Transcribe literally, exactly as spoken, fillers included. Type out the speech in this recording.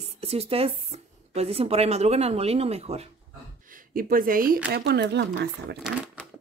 Si ustedes, pues dicen por ahí, madrugan al molino, mejor. Y pues de ahí voy a poner la masa, ¿verdad?